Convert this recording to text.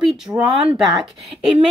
Be drawn back. It may